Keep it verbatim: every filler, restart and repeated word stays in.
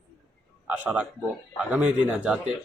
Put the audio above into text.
আশা রাখবো আগামী দিনে যাতে।